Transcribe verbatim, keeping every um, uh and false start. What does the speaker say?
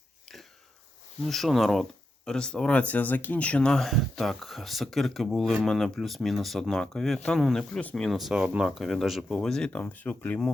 Ну що, народ, реставрація закінчена. Так, сокирки були в мене плюс-мінус однакові. Та ну, не плюс-мінус, а однакові, навіть по вазі, там все, клеймо.